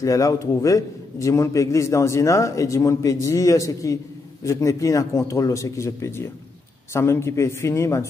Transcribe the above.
Lerla ou trouve, dimoun pe glis dan zina e dimoun pe dir seki zot nepli ena kontrol lor seki zot pe dir. Samem ki pe fini bann